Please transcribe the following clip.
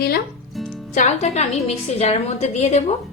নিলাম। চালটাকে আমি মিক্সি জারের মধ্যে দিয়ে দেব।